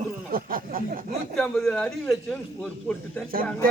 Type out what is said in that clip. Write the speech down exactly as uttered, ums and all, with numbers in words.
நூத்தி ஐம்பது அடி வச்சு ஒரு பொட்டு தண்ணி.